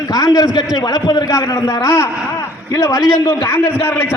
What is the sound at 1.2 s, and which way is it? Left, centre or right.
A man's voice, left.